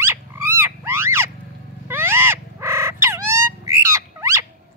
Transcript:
(no speech)